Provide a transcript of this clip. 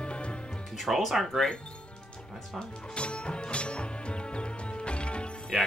Controls aren't great. That's fine. Yeah,